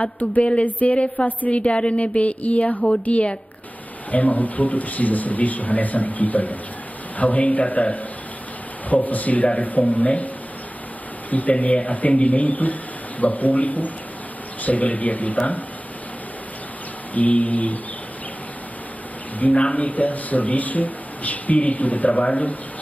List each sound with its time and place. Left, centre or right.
0.0 s speech: left
0.7 s speech: left
0.9 s speech: left
2.7 s speech: centre
3.1 s speech: left
17.1 s speech: left
19.4 s speech: left